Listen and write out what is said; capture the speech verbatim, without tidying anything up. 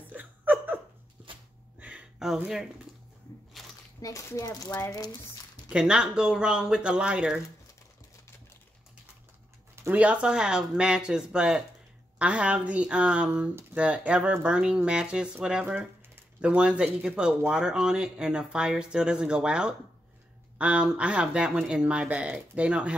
Oh, here. Next we have lighters. Cannot go wrong with a lighter. We also have matches, but I have the, um, the ever burning matches, whatever. The ones that you can put water on it and the fire still doesn't go out. Um, I have that one in my bag. They don't have.